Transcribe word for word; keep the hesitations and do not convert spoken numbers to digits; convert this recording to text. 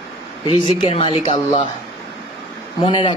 রিজিকের মালিক আল্লাহ। মনে রাখ।